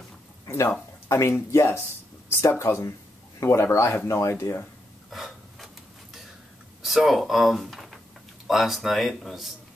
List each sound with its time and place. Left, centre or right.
0.5 s speech: left
5.1 s a sound: centre
6.8 s speech: centre